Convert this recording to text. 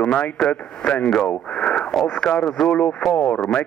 United Tango. Oscar Zulu 4, make.